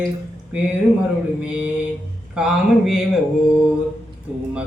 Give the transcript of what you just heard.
பேருமருளுமே. Common வேவ ஓர் தூம.